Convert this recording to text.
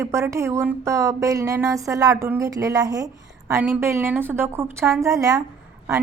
Paper ठेवून बेलण्यानं असं लाटून घेतलेलं आहे आणि बेलण्यानं सुद्धा खूप छान झाल्या. आणि.